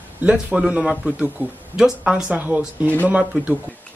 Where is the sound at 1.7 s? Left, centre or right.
Centre.